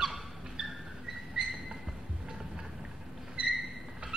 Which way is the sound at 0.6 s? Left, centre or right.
Right.